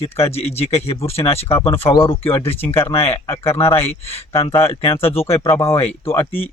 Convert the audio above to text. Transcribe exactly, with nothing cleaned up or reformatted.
तितका जे जे काही हे बुरशीनाशक आपण फवारू किंवा ड्रिचिंग करणार करणार आहे, त्यांचा त्यांचा जो काही प्रभाव आहे तो अति.